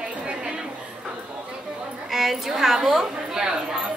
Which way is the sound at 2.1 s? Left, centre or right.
Centre.